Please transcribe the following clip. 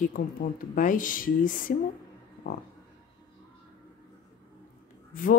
Com ponto baixíssimo, ó. Vou